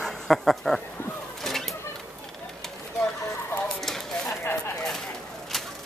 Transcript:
This is our first Halloween testing out candy.